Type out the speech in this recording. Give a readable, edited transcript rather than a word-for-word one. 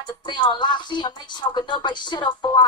To stay on live, see them, they choking up, they shut up for.